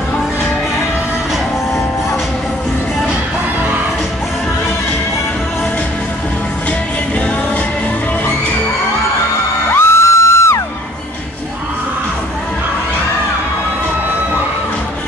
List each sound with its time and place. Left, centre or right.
9.7 s music: left